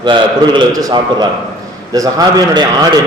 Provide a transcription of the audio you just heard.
பொருள்களை வச்சு சாப்பிட்றாங்க. இந்த சஹாபியனுடைய ஆடு.